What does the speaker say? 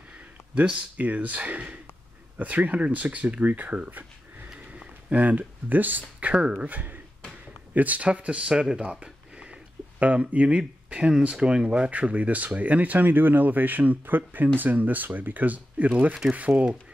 This is a 360-degree curve. And this curve, it's tough to set it up. You need pins going laterally this way. Anytime you do an elevation, put pins in this way because it'll lift your full